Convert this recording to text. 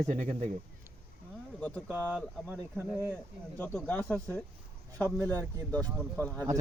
এখান থেকে? গতকাল আমার এখানে যত গাছ আছে সব মিলে আর কি 10 মণ ফল।